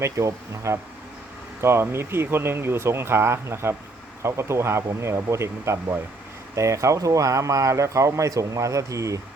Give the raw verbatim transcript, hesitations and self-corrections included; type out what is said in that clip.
ไม่จบนะครับ ก็มีพี่คนหนึงอยู่สงขลานะครับเขาก็โทรหาผมเนี่ยแหละโบเทคมันตัดบ่อย แต่เขาโทรหามาแล้วเขาไม่ส่งมาสักที